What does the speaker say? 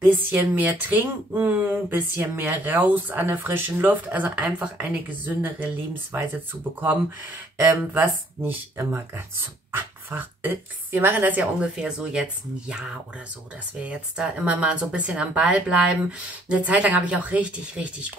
Bisschen mehr trinken, bisschen mehr raus an der frischen Luft, also einfach eine gesündere Lebensweise zu bekommen, was nicht immer ganz so einfach ist. Wir machen das ja ungefähr so jetzt ein Jahr oder so, dass wir jetzt da immer mal so ein bisschen am Ball bleiben. Eine Zeit lang habe ich auch richtig, richtig